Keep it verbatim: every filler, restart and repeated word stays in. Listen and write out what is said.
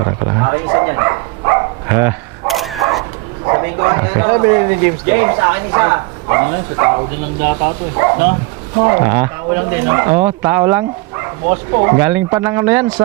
Para ko lang. Akin isa niyan. Ha? Sabihin ko, ano, Kaya binili ni James. James, akin isa. Ano lang, sa tao din lang data to eh. No? Ah. Tao lang din, no? Oh, tao lang. Boss po. Galing pa ng ano yan sa